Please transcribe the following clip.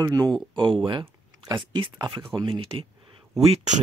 Know well, as East Africa Community, we